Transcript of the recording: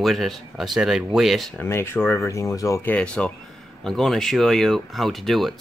With it, I said I'd wait and make sure everything was okay, so I'm going to show you how to do it.